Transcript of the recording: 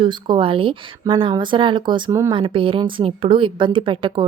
చూసుకోవాలి. మన అవసరాల కోసము మన పేరెంట్స్ని ఎప్పుడూ ఇబ్బంది పెట్టకూడదు.